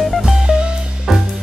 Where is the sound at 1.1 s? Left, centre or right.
Centre.